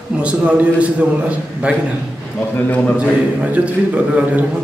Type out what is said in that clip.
মোহসেন আউলিয়া হচ্ছে ওনার ভাগিনা। মোহসেন আউলিয়া ওনার জি, হযরত পীর বদর আউলিয়া।